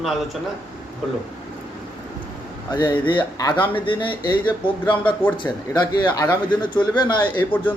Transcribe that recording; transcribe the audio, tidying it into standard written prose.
আলোচনা হলো। আচ্ছা, এই যে আগামী দিনে এই যে প্রোগ্রামটা করছেন, এটা কি আগামী দিনে চলবে না এই পর্যন্ত?